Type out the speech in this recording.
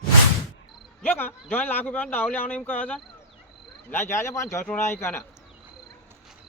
જો કા જોઈ લાખ રૂપિયાનો દાવ લેવાનો એમ કહે છે. લા જાજે પણ જતો ના કને.